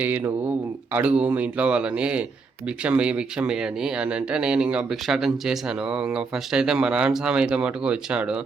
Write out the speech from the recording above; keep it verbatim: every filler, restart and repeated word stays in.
నువ్వు అడుగు మీ ఇంట్లో వాళ్ళని, భిక్షం వెయ్యి భిక్షం వెయ్యి అని అని అంటే నేను ఇంకా భిక్షాటన చేశాను. ఇంకా ఫస్ట్ అయితే మా నాన్న స్వామి అయితే మటుకు వచ్చాడు.